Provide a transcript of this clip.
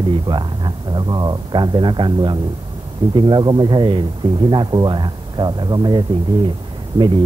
ดีกว่านะฮะแล้วก็การเป็นนักการเมืองจริง ๆ แล้วก็ไม่ใช่สิ่งที่น่ากลัวนะฮะแล้วก็ไม่ใช่สิ่งที่ไม่ดี